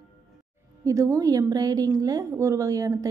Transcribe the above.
இதுவும் எம்ப்ராய்டிங்கில் ஒரு வகையான.